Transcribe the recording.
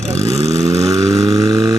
(no speech)